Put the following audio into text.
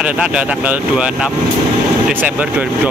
Datang adalah tanggal 26 Desember 2020.